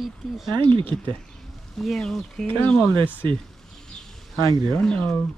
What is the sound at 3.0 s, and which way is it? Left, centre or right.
Speech, left.